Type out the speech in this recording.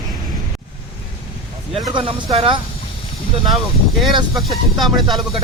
ಎಲ್ರಿಗೂ ನಮಸ್ಕಾರ. ಇಂದು ನಾವು ಕೆಆರ್ಎಸ್ ಪಕ್ಷ ಚಿಂತಾಮಣಿ ತಾಲೂಕು ಘಟಕ.